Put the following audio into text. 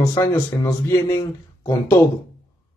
Años se nos vienen con todo.